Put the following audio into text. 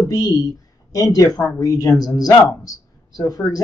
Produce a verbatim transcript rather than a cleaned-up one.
Be in different regions and zones. So for example,